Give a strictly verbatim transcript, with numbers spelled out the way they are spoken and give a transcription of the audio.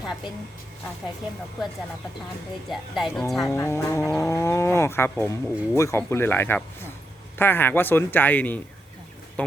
ถ้าเป็นอ่าไข่เค็มเราควรจะรับประทานเลยจะได้รสชาติมากกว่านะคะ อ๋อครับผมโอ้ยขอบคุณหลาย ๆ ครับ ค่ะ ถ้าหากว่าสนใจนี่ ค่ะ ต้อง